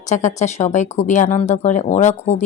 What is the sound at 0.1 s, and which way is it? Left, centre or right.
A woman's voice, left.